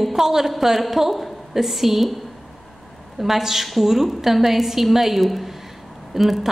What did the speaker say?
O Color Purple, assim, mais escuro, também assim meio